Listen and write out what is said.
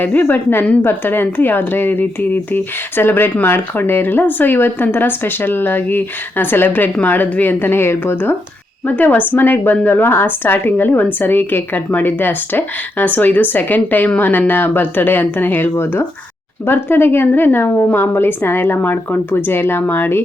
ಇದ್ವಿ. ಬಟ್ ನನ್ನ ಬರ್ತಡೇ ಅಂತೂ ಯಾವುದೇ ರೀತಿ ಸೆಲೆಬ್ರೇಟ್ ಮಾಡ್ಕೊಂಡೇ ಇರಲಿಲ್ಲ. ಸೊ ಇವತ್ತೊಂಥರ ಸ್ಪೆಷಲ್ ಆಗಿ ಸೆಲೆಬ್ರೇಟ್ ಮಾಡಿದ್ವಿ ಅಂತಲೇ ಹೇಳ್ಬೋದು. ಮತ್ತು ಹೊಸ ಮನೆಗೆ ಬಂದಲ್ವ, ಆ ಸ್ಟಾರ್ಟಿಂಗಲ್ಲಿ ಒಂದು ಸರಿ ಕೇಕ್ ಕಟ್ ಮಾಡಿದ್ದೆ ಅಷ್ಟೇ. ಸೊ ಇದು ಸೆಕೆಂಡ್ ಟೈಮ್ ನನ್ನ ಬರ್ತಡೇ ಅಂತಲೇ ಹೇಳ್ಬೋದು. ಬರ್ತಡೇಗೆ ಅಂದರೆ ನಾವು ಮಾಮೂಲಿ ಸ್ನಾನ ಎಲ್ಲ ಮಾಡ್ಕೊಂಡು, ಪೂಜೆ ಎಲ್ಲ ಮಾಡಿ.